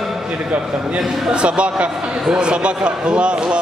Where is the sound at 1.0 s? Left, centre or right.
Centre.